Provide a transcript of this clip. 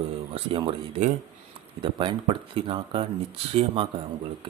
வசிய முறை இது. இதை பயன்படுத்தினாக்கா நிச்சயமாக உங்களுக்கு.